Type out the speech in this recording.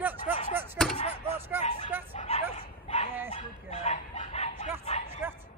Scratch, scratch, scratch, scratch, scratch, go on, scratch, scratch, scratch. Yes, good girl. Scratch, scratch.